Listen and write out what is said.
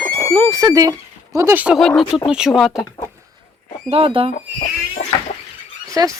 Ну, сиди. Будеш сьогодні тут ночувати. Да. Все.